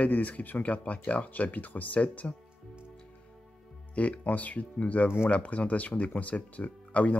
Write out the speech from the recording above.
Des descriptions carte par carte, chapitre 7. Et ensuite, nous avons la présentation des concepts. Ah oui, non.